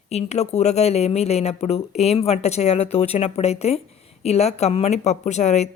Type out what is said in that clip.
ఇంట్లో కూరగాయలు ఏమీ లేనప్పుడు, ఏం వంట చేయాలో తోచినప్పుడైతే ఇలా కమ్మని పప్పుచారు.